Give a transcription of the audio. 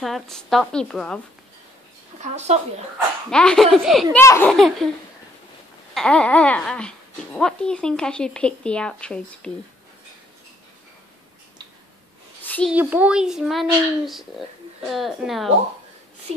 Can't stop me, bruv. I can't stop you. No. No. What do you think I should pick the outro to be? See you boys, my name's... No. What? See.